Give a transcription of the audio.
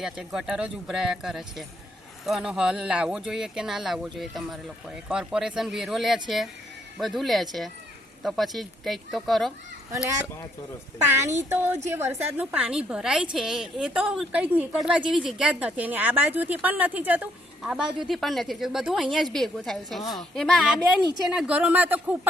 છે, ગટરો જ ઉભરાયા કરે છે. તો આનો હલ લાવવો જોઈએ કે ના લાવવો જોઈએ તમારે લોકોએ? કોર્પોરેશન વેરો લે છે, બધું લે છે, તો પછી કંઈક તો કરો. અને આ પાણી તો જે વરસાદનું પાણી ભરાય છે એ તો કંઈક નીકળવા જેવી જગ્યા જ નથી અને આ બાજુથી પણ નથી જતું, આ બાજુથી પણ નથી જતું, બધું અહીંયા જ ભેગું થાય છે. એમાં આ બે નીચેના ઘરોમાં તો ખૂબ.